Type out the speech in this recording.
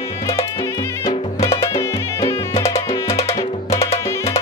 (no speech)